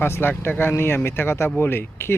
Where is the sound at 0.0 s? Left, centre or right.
Left.